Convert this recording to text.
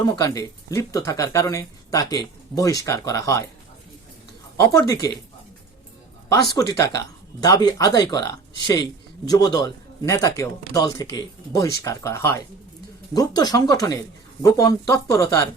কর্মকাণ্ডে লিপ্ত থাকার কারণে তাকে বহিষ্কার করা হয়। অপরদিকে 5 কোটি টাকা দাবি আদায় করা সেই যুবদল নেতাকেও দল থেকে বহিষ্কার করা হয়। গুপ্ত সংগঠনের গোপন তৎপরতার।